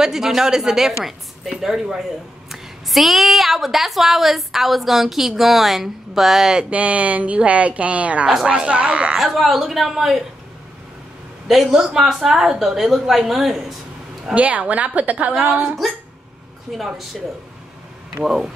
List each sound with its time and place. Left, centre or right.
0.0 s a woman's voice: centre
6.6 s speech: right
9.2 s a woman's voice: centre
11.7 s a woman's voice: centre
14.3 s speech: right
15.8 s a woman's voice: centre
18.2 s a woman's voice: centre